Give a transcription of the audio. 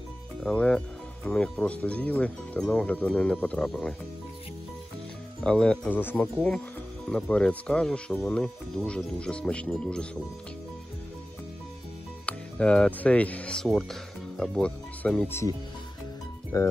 Але ми їх просто з'їли, та на огляд вони не потрапили. Але за смаком наперед скажу, що вони дуже-дуже смачні, дуже солодкі. Цей сорт або самі ці.